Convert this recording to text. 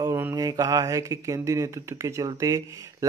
और उन्होंने कहा है कि केंद्रीय नेतृत्व के चलते।